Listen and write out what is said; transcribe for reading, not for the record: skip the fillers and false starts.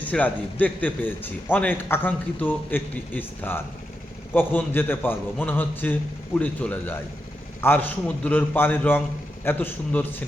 ছেড়াদ্বীপ দেখতে পেয়েছি, অনেক আকাঙ্ক্ষিত একটি স্থান। কখন যেতে পারবো, মনে হচ্ছে উড়ে চলে যায়। আর সমুদ্রের পানির রং এত সুন্দর।